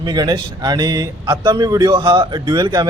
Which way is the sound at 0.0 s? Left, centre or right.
Centre.